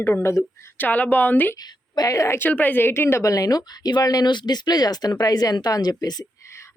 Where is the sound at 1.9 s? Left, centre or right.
Left.